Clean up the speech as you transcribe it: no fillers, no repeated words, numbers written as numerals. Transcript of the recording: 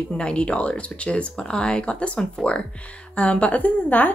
$90, which is what I got this one for. But other than that,